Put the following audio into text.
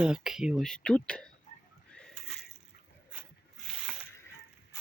Так, і ось тут.